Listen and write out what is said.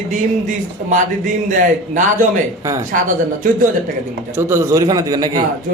ডিম মাদি ডিম দেয় না জমে, 7,000 না 14,000 টাকা দিন। 14,000 জরিমানা দিবেন নাকি? হ্যাঁ।